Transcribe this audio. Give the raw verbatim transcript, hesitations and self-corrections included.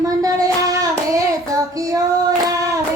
મંડળ આવે, સખીઓ આવે.